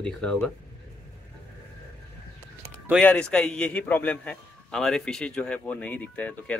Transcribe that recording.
दिख रहा होगा। तो यार इसका यही प्रॉब्लम है, हमारे फिशेज जो है वो नहीं दिखते हैं। तो खैर।